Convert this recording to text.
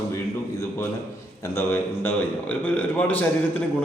വീണ്ടും ഇതുപോലെ എന്താ ഉണ്ടാവുക. ഒരുപാട് ശരീരത്തിന് ഗുണം.